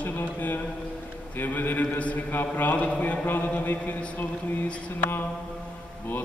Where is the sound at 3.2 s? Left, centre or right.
Left.